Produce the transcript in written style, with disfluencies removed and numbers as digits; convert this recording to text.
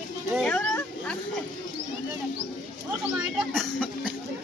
ఎవరు? ఊరుకోమా ఇటు.